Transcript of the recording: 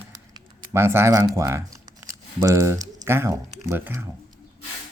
วางซ้ายวางขวา เบอร์ 9 เบอร์ 9